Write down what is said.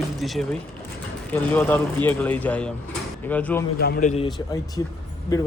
દીધી છે ભાઈ કે લ્યો તારું બેગ લઈ જાય એમ. એ જો અમે ગામડે જઈએ છીએ અહીંથી.